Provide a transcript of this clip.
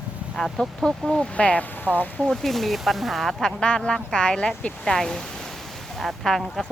ทุกๆรูปแบบของผู้ที่มีปัญหาทางด้านร่างกายและจิตใจ ทางกระทรวง